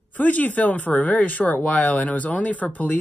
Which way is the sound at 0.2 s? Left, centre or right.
Left.